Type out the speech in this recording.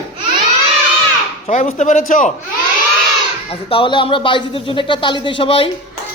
সবাই বুঝতে পেরেছো? আচ্ছা, তাহলে আমরা বাইজিদের জন্য একটা তালি দিই সবাই।